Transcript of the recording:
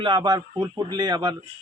আবার ফুল ফুটলে আবার।